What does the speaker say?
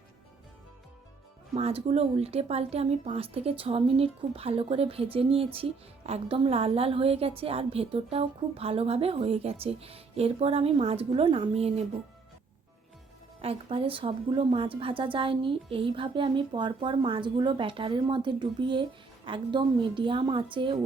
মাছগুলো উল্টে পাল্টে আমি 5 থেকে 6 মিনিট খুব ভালো করে ভেজে নিয়েছি। একদম লাল লাল হয়ে গেছে আর ভেতরটাও খুব ভালোভাবে হয়ে গেছে। এরপর আমি মাছগুলো নামিয়ে নেব। একবারে সবগুলো মাছ ভাজা যায়নি, এইভাবে আমি পরপর মাছগুলো ব্যাটারের মধ্যে ডুবিয়ে একদম মিডিয়াম আঁচে।